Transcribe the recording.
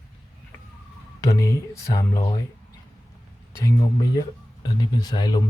ตัวนี้ 300 ใช้งบไม่เยอะ อันนี้เป็นสายลม